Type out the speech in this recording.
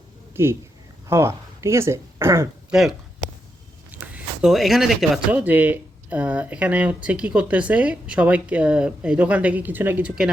কি হওয়া, ঠিক আছে। যাই হোক, তো এখানে দেখতে পাচ্ছ যে এখানে হচ্ছে কি করতেছে সবাই, এই দোকান থেকে কিছু না কিছু কেনা।